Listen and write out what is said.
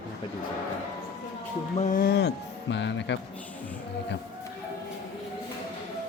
ไปดูสวยกัน สวยมากมานะครับ นี่ครับ